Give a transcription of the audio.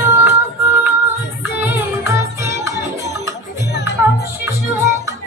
सेवते हम शिशु हैं।